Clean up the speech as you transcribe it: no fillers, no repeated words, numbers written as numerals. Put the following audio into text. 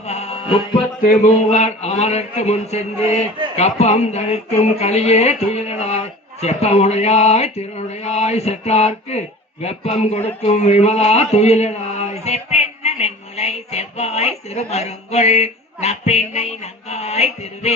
33 அமரர்க்கு முன் சென்று கப்பம் தவிர்க்கும் கலியே துயிலாய் செப்பமுடையாய் திருவுடையாய் செற்றார்க்கு வெப்பம் கொடுக்கும் விமலா துயிலாய். செப்பென்ன மென்முலை செவ்வாய் சிறுமருங்குள் நப்பின்னை நங்காய் திருவே.